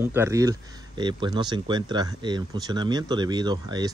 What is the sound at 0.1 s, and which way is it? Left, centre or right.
Speech, centre.